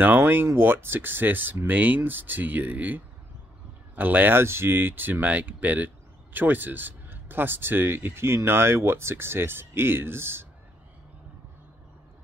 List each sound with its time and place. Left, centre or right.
0.0 s speech: right
4.4 s speech: right